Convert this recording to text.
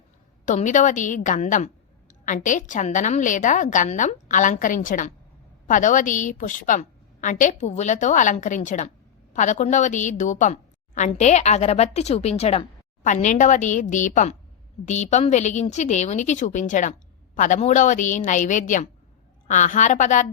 తొమ్మిదవది గంధం, అంటే చందనం లేదా గంధం అలంకరించడం. 10వది పుష్పం, అంటే పువ్వులతో అలంకరించడం. 11వది ధూపం, అంటే అగరబత్తి చూపించడం. 12వది దీపం, దీపం వెలిగించి దేవునికి చూపించడం. 13వది నైవేద్యం, ఆహార పదార్థ.